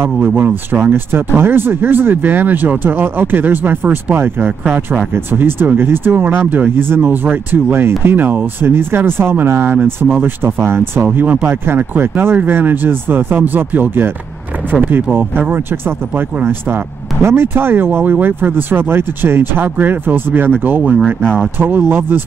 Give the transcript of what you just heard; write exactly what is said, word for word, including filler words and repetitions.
Probably one of the strongest tips. Well, here's a, here's an advantage though. To, oh, okay, there's my first bike, a crotch rocket. So he's doing good. He's doing what I'm doing. He's in those right two lanes. He knows, and he's got his helmet on and some other stuff on, so he went by kind of quick. Another advantage is the thumbs up you'll get from people. Everyone checks out the bike when I stop. Let me tell you, while we wait for this red light to change, how great it feels to be on the Goldwing right now. I totally love this.